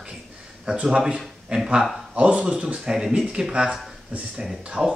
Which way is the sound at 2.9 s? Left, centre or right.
Centre.